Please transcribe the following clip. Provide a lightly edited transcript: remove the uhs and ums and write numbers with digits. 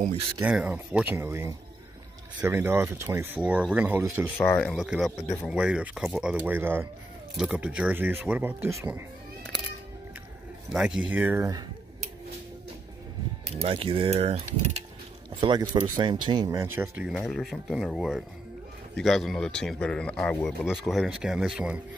When we scan it, unfortunately, $70 for 24. We're going to hold this to the side and look it up a different way. There's a couple other ways I look up the jerseys. What about this one? Nike here, Nike there. I feel like it's for the same team, Manchester United or something, or what? You guys will know the teams better than I would, but let's go ahead and scan this one.